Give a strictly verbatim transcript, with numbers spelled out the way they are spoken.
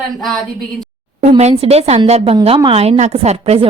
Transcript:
అది బిగించ. Women's day సందర్భంగా మా ఆయన నాకు సర్ప్రైజ్.